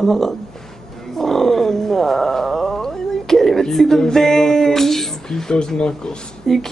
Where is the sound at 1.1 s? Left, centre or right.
Centre.